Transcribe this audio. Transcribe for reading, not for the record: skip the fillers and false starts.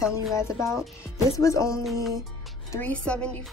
Telling you guys about. This was only $3.74.